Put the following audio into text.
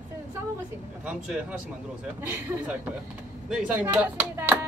써먹을 수 있는 거예요. 다음 주에 하나씩 만들어 오세요. 감사할 거예요. 네, 이상입니다. 수고하셨습니다.